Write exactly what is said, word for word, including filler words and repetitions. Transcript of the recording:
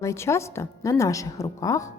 Але часто на наших руках.